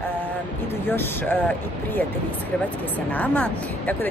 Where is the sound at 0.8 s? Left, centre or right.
Centre.